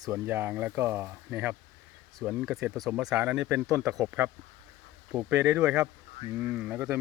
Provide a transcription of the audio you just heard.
สวนยางแล้วก็นี่ครับ สวนเกษตรผสมผสานอันนี้เป็นต้นตะขบครับ ผูกเปได้ด้วยครับ แล้วก็จะ